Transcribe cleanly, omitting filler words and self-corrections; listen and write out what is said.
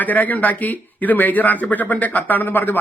വ്യാജരേഖ ഉണ്ടാക്കി ഇത് മേജർ ആർച്ച് ബിഷപ്പിന്റെ കത്താണെന്ന് പറഞ്ഞ്.